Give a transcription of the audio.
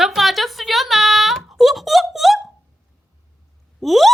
빠졌으려나? 오, 오, 오! 오!